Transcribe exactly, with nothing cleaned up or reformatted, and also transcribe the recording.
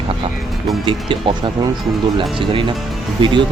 ঢাকা এবং দেখতে অসাধারণ সুন্দর লাগছে। জানি না ভিডিওতে।